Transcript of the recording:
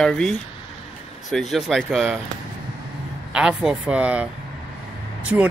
So it's just like a half of 200.